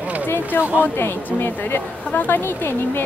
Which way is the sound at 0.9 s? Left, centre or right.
Left.